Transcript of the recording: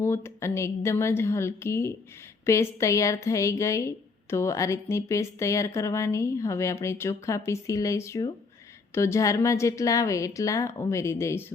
અને એકદમ જ હલકી પેસ્ટ તૈયાર થઈ ગઈ. તો આ રીતની પેસ્ટ તૈયાર કરવાની. હવે આપણે ચોખા પીસી લઈશું. તો જારમાં જેટલા આવે એટલા ઉમેરી દઈશું.